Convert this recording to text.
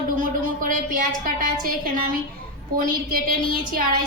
ডুমো ডুমো করে পেঁয়াজ কাটা আছে। এখানে আমি পনির কেটে নিয়েছি। 250।